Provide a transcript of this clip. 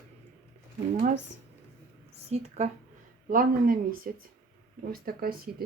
У нас сітка плани на місяць. Ось така сіточка.